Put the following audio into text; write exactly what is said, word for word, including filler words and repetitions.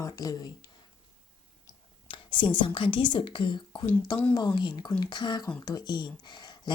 อดเลย สิ่งสำคัญที่สุดคือคุณต้องมองเห็นคุณค่าของตัวเอง และ